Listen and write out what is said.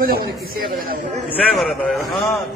کیسه بره.